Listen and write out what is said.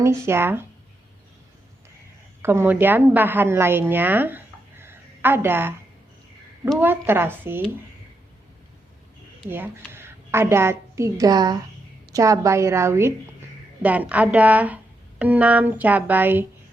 Manis ya. Kemudian bahan lainnya ada 2 terasi ya, ada 3 cabai rawit dan ada 6 cabai